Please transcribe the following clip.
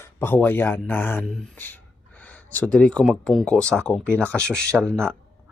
Pahuwayanan. So diri ko magpungko sa akong pinakasosyal na.